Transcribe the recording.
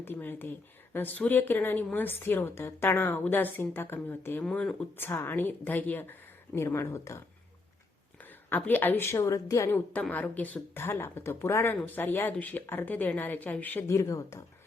मिळते. सूर्यकिरणाने मन स्थिर होतं, तणाव, उदासीनता कमी होते, मन उत्साह आणि धैर्य निर्माण होतं. आपली आयुष्यवृद्धी आणि उत्तम आरोग्यसुद्धा लाभतं. पुराणानुसार या दिवशी अर्घ्य देणाऱ्याचे आयुष्य दीर्घ होतं.